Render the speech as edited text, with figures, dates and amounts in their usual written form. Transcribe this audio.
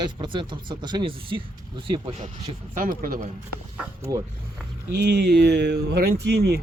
В процентном соотношении з усіх площадок. Шифенг, саме продаваємо. Вот. І гарантійні.